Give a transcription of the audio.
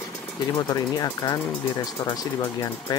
Jadi motor ini akan direstorasi di bagian P.